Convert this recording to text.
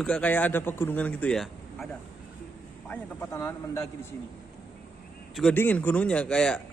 Juga kayak ada pegunungan gitu ya? Ada. Banyak tempat anak-anak mendaki di sini. Juga dingin gunungnya kayak.